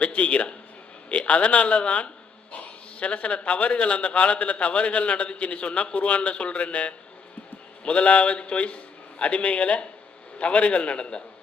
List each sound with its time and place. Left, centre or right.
0.0 s a man's voice: left